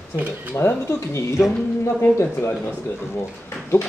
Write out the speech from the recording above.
すみません、学ぶときにいろんなコンテンツがありますけれども、どこ